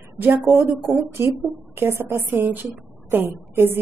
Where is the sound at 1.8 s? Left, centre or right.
Right.